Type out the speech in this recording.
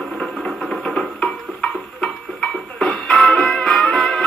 (no speech)